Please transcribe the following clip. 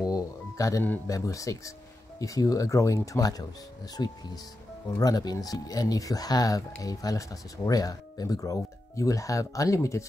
Garden Bamboo 6. If you are growing tomatoes, sweet peas, or runner beans, and if you have a Phyllostachys aurea bamboo grove, you will have unlimited